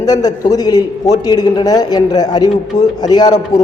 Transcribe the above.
எந்தெந்த தொகுதிகளில் போட்டியிடுகின்றன என்ற அறிவிப்பு அதிகாரப்பூர்வ.